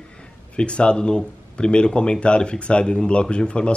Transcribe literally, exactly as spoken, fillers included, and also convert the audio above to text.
Fixado no primeiro comentário, fixado em um bloco de informações.